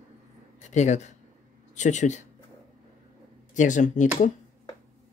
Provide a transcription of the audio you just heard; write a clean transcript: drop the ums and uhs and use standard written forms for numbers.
Вперед. Чуть-чуть. Держим нитку.